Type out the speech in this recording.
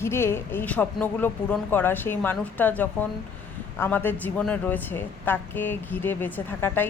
ঘিরে এই স্বপ্নগুলো পূরণ করা, সেই মানুষটা যখন আমাদের জীবনে রয়েছে তাকে ঘিরে বেঁচে থাকাটাই।